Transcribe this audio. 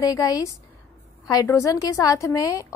करेगा इस हाइड्रोजन के साथ में।